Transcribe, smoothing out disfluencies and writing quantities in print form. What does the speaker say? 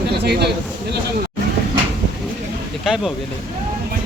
ते काय भाव गेले?